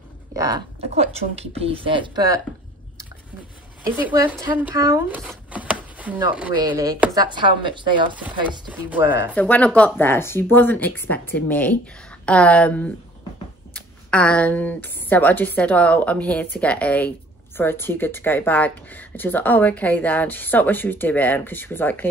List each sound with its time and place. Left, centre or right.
0.4 s speech: centre
4.1 s speech: centre
8.9 s speech: centre
9.3 s speech: centre